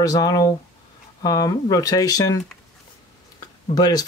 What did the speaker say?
Horizontal rotation. But as